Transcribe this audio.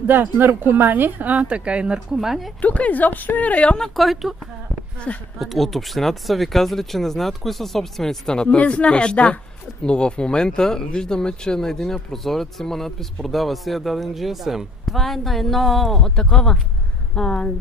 Да, наркомани, така и наркомани. Тук изобщо е района, който... От общината са ви казали, че не знаят кои са собствениците на тази къща. Да. Но в момента виждаме, че на единия прозорец има надпис "Продава се" и е даден GSM. Това е на едно такова.